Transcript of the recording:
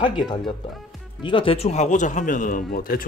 하기에 달렸다. 네가 대충 하고자 하면은 뭐 대충.